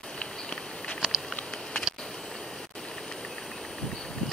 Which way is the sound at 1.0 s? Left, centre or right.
Centre.